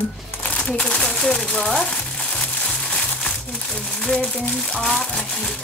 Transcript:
Take a closer look. Take the ribbons off. I might need to